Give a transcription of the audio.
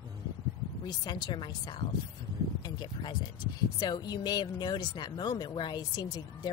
Recenter myself, and get present. So you may have noticed in that moment where I seemed to, there